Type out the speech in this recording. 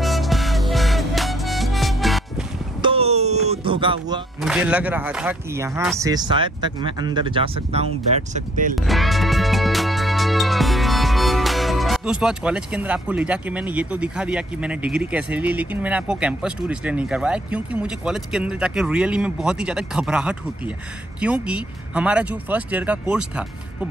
तो धोखा हुआ। मुझे लग रहा था कि यहाँ से शायद तक मैं अंदर जा सकता हूँ, बैठ सकते। दोस्तों आज कॉलेज के अंदर आपको ले जाके मैंने ये तो दिखा दिया कि मैंने डिग्री कैसे ली, लेकिन मैंने आपको कैंपस टूर इसलिए नहीं करवाया क्योंकि मुझे कॉलेज के अंदर जाके रियली में बहुत ही ज़्यादा घबराहट होती है, क्योंकि हमारा जो फर्स्ट ईयर का कोर्स था वो